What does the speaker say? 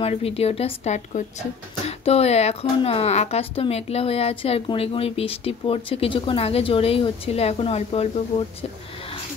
আমার ভিডিওটা স্টার্ট করছি। তো এখন আকাশ তো মেঘলা হয়ে আছে আর গুঁড়ি গুঁড়ি বৃষ্টি পড়ছে। কিছুক্ষণ আগে জোরেই হচ্ছিল, এখন অল্প অল্প পড়ছে।